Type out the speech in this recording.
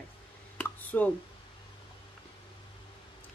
So.